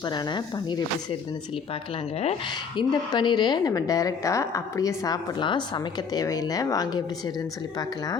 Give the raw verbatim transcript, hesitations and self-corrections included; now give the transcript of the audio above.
சூப்பரான பன்னீர் எப்படி செய்கிறதுன்னு சொல்லி பார்க்கலாங்க. இந்த பன்னீரை நம்ம டைரெக்டாக அப்படியே சாப்பிடலாம், சமைக்க தேவையில்லை. வாங்க எப்படி செய்கிறதுன்னு சொல்லி பார்க்கலாம்.